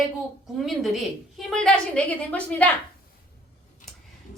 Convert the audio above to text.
애국 국민들이 힘을 다시 내게 된 것입니다.